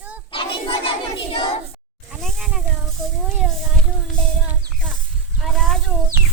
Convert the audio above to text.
అనగనగా ఒక ఊరిలో రాజు ఉండేవాడట. ఆ రాజు.